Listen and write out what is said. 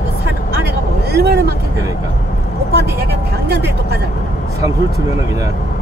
산 안에 가면 얼마나 많겠냐. 그러니까. 오빠한테 이야기하면 당장 내일 또 가자. 산 훑으면은 그냥.